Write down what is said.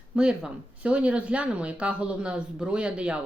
Мир вам! Сьогодні розглянемо, яка головна зброя диявола.